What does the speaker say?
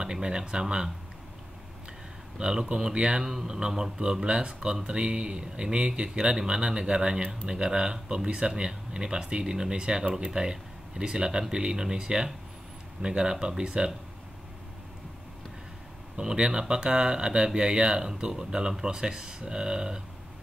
Email yang sama. Lalu kemudian nomor 12, country, ini kira-kira di mana negaranya, negara publishernya. Ini pasti di Indonesia kalau kita ya. Jadi silakan pilih Indonesia, negara publisher. Kemudian apakah ada biaya untuk dalam proses